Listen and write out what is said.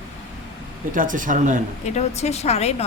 এটা আছে 9.5 আনা। এটা হচ্ছে 9.5।